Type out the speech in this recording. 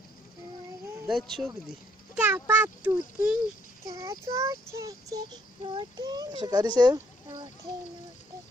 دا څوک دي؟ ښکاري صاحب.